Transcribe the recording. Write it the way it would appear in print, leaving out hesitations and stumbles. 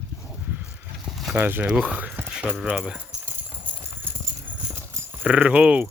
Каже, ух, що робить. Ргоу.